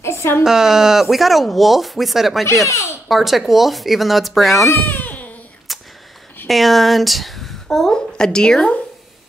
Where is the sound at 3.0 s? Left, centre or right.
Centre.